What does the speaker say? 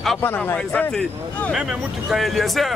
Papa na ngai. Eza te, même mutuka Eliezer.